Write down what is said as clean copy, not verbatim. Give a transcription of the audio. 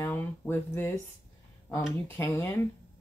With this, you can.